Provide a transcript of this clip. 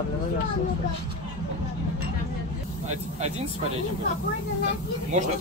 Один с вареньем будет? Можно.